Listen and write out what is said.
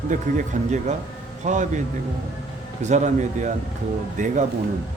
근데 그게 관계가 화합이 되고 그 사람에 대한 그 내가 보는.